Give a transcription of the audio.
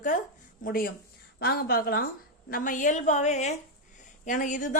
முடியும். வாங்க பார்க்கலாம். நம்ம இயல்பாகவே எனக்கு இதுதான்.